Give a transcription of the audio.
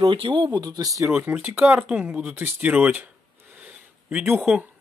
Его буду тестировать мультикарту, буду тестировать видюху.